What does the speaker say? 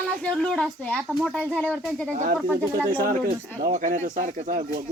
असल्यावर लोड असतोय. आता मोठा झाल्यावर त्यांच्या त्यांच्या परपंचाला लागल्यावर लोड सारखं नसतो. दवाखान्याचं सारखं.